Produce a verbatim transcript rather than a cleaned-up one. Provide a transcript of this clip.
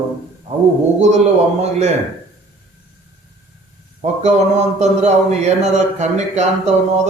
ಅವು ಹೋಗುದಿಲ್ಲ ಒಮ್ಮಗ್ಲೆ. ಹೊಕ್ಕವನು ಅಂತಂದ್ರೆ ಅವನು ಏನಾರ ಕಣ್ಣಿಗೆ ಕಾಣ್ತಾವನು.